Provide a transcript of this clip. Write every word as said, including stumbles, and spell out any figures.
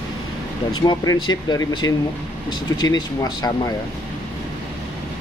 Dan semua prinsip dari mesin mesin cuci ini semua sama ya.